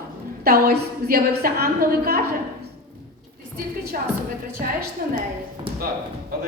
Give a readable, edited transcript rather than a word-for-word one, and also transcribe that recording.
Та ось з'явився ангел і каже: Ти стільки часу витрачаєш на неї. Так, але